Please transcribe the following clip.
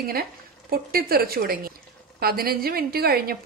ഇങ്ങനെ പൊട്ടിത്തെറിച്ചു തുടങ്ങി. 15 മിനിറ്റ് കഴിഞ്ഞപ്പോൾ.